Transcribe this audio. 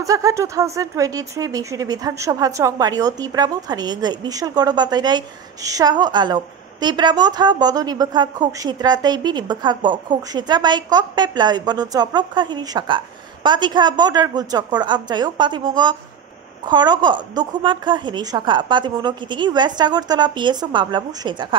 Jakha 2023 Bishini Vidhan Sabha Chongbari o Tipra Mothani wngwi Bishalgarh batainai Shah Alam. Tipra Motha bodolni bwkhak khuk sitra tei bini bwkhak bo khuk sitra bai kok peplai bono choprobkha hinui saka. Patikha border gulchakkor amchaio patimungo khorogo dukhu mankha hinui sakha. Patimungno kitingwi West Agartala PSO mamla bo sejakha.